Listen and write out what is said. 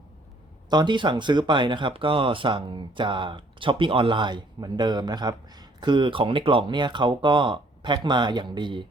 ตอนที่สั่งซื้อไปนะครับ ก็สั่งจากช้อปปิ้งออนไลน์เหมือนเดิมนะครับ คือของในกล่องเนี่ยเขาก็แพ็คมาอย่างดี